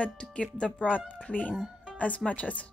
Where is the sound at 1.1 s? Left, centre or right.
Left.